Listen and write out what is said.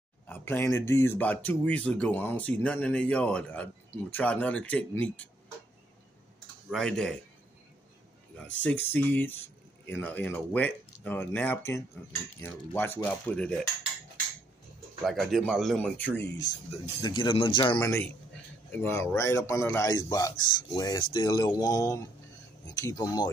I planted these about 2 weeks ago. I don't see nothing in the yard. I'm gonna try another technique. Right there. Got 6 seeds in a wet napkin. And watch where I put it at. Like I did my lemon trees to get them to germinate. They're going right up under the ice box where it's still a little warm and keep them moist.